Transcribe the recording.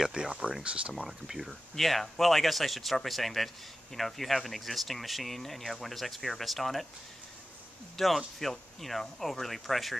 Get the operating system on a computer? Yeah, well, I guess I should start by saying that, if you have an existing machine and you have Windows XP or Vista on it, don't feel, overly pressured.